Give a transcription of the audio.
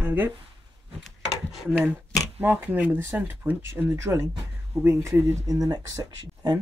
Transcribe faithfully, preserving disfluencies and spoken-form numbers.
There we go. And then marking them with a centre punch and the drilling will be included in the next section. Then